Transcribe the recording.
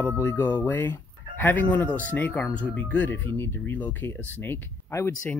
Probably go away. Having one of those snake arms would be good if you need to relocate a snake. I would say.